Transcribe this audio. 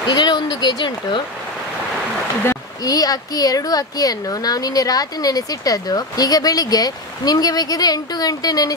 ಇದರಲ್ಲಿ 1 ಕೆಜಿ ಉಂಟು. ಈ ಅಕ್ಕಿ ಎರಡು ಅಕ್ಕಿಯನ್ನು ನಾವು ನಿನ್ನೆ ರಾತ್ರಿ ನೆನೆಸಿಟ್ಟದ್ದು. ಈಗ ಬೆಳಿಗ್ಗೆ ನಿಮ್ಗೆ ಬೇಕಿದ್ರೆ 8 ಗಂಟೆ.